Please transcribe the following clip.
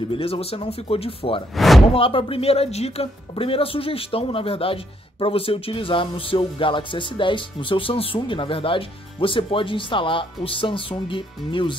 Beleza? Você não ficou de fora. Vamos lá para a primeira dica, a primeira sugestão, na verdade, para você utilizar no seu Galaxy S10, no seu Samsung, na verdade, você pode instalar o Samsung Music.